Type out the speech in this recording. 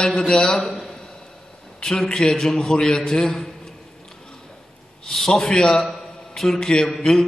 Saygıdeğer Türkiye Cumhuriyeti, Sofya Türkiye Büyük.